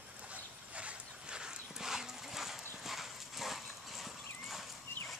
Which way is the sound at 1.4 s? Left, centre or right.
Centre.